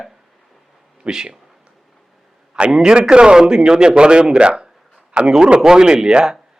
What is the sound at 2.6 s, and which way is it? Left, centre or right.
A man's voice, centre.